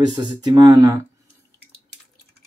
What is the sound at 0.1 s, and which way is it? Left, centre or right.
Speech, centre.